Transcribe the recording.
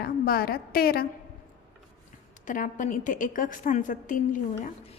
12, 13. तर आपण इथे एकक स्थानचा 3 लिहूया.